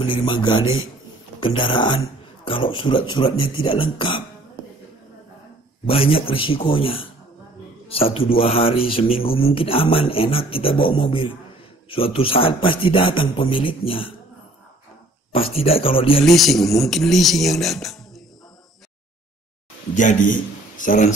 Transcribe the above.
Menerima gade kendaraan kalau surat-suratnya tidak lengkap. Banyak risikonya. 1-2 hari, seminggu mungkin aman, enak kita bawa mobil. Suatu saat pasti datang pemiliknya. Pasti tidak, kalau dia leasing, mungkin leasing yang datang. Jadi, saran